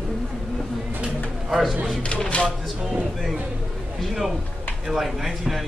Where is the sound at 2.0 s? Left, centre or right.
Centre.